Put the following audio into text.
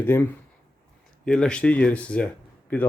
Dedim, yerləşdiyi yeri sizə bir daha.